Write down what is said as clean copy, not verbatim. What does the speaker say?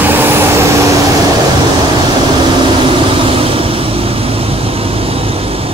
(no speech)